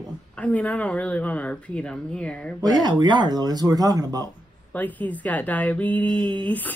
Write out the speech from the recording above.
I mean, I don't really want to repeat them here. Well, yeah, we are, though. That's what we're talking about. Like, he's got diabetes.